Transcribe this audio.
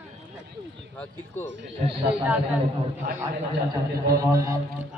आगे देना चाहते थे बॉल।